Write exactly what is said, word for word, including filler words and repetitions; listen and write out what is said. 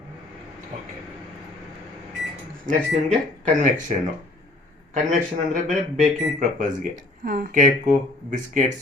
Okay. Next ನಿಮಗೆ ಕನ್ವೆಕ್ಷನು. Convection ಅಂದರೆ ಬೇರೆ ಬೇಕಿಂಗ್ ಪರ್ಪಸ್ಗೆ. ಹಾಂ. Cake, biscuits.